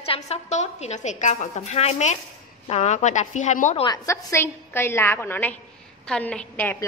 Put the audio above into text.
Chăm sóc tốt thì nó sẽ cao khoảng tầm 2 mét. Đó, còn đạt phi 21 đúng không ạ? Rất xinh, cây lá của nó này, thân này đẹp.